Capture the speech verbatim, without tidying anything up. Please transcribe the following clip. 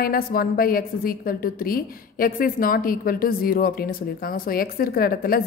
Minus one by x is equal to three, x is not equal to zero அப்படின்னு சொல்லியிருக்காங்க. So X இருக்கிற இடத்துல.